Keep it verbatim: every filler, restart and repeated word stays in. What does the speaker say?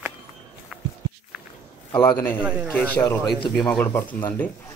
అలాగనే కేసీఆర్ రైతు బీమా కూడా పడుతుందండి.